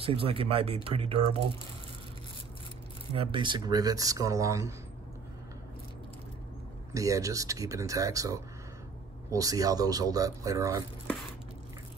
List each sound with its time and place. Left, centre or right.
0.0 s speech: centre
3.2 s speech: centre
6.9 s speech: centre